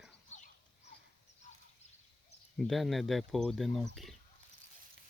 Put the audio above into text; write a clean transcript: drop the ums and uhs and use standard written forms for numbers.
Де-не-де поодинокі.